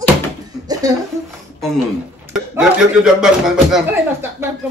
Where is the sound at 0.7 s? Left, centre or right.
Centre.